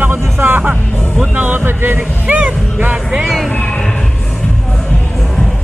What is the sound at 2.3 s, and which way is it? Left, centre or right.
Speech, right.